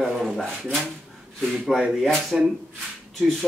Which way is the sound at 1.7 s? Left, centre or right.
Centre.